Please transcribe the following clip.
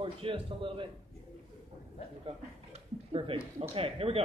Just a little bit. Perfect. Okay, here we go.